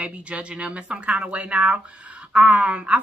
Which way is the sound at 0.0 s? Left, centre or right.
Right.